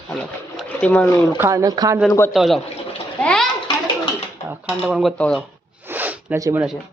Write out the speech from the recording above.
હાલો, તેમાં ખાંડ ખાંડ ગોતતા જાઓ. હા, ખાંડ પણ ગોતતા જાઓ. લસ્સી બને છે.